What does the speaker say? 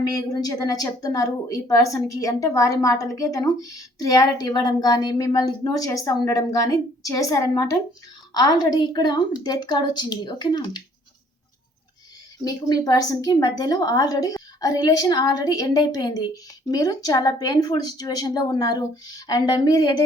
మీ గురించి ఏదైనా చెప్తున్నారు ఈ పర్సన్కి అంటే వారి మాటలకే తను ప్రియారిటీ ఇవ్వడం కానీ, మిమ్మల్ని ఇగ్నోర్ చేస్తూ ఉండడం కానీ చేశారనమాట. ఆల్రెడీ ఇక్కడ డెత్ కార్డ్ వచ్చింది. ఓకేనా? మీకు మీ పర్సన్కి మధ్యలో already relation already end అయిపోయింది. మీరు చాలా పెయిన్ఫుల్ సిచ్యువేషన్లో ఉన్నారు. అండ్ మీరు ఏదైతే